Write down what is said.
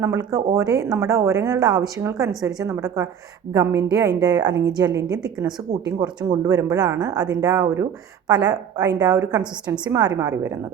നമ്മൾക്ക് നമ്മുടെ ഓരോങ്ങളുടെ ആവശ്യങ്ങൾക്കനുസരിച്ച് നമ്മുടെ ഗമ്മിന്റെ അതിന്റെ അല്ലെങ്കിൽ ജെല്ലിന്റെയും തിക്നെസ് കൂട്ടിയും കുറച്ചും കൊണ്ടുവരുമ്പോഴാണ് അതിന്റെ ആ ഒരു കൺസിസ്റ്റൻസി മാറി മാറി വരുന്നത്.